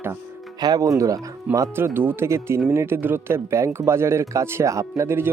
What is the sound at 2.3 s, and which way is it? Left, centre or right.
Speech, right.